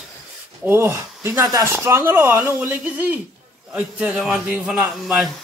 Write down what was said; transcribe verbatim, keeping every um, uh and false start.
Oh, he's not that strong at all, no, like, is he? I tell you one thing for nothing, man.